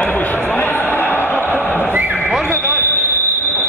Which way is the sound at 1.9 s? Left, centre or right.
Right.